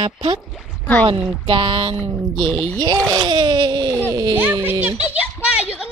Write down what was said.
พักผ่อนกัน เย่เย่ เก็บได้เยอะกว่าอยู่ตรง